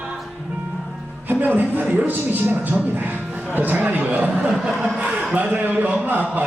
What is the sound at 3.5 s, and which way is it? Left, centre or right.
A man's voice, right.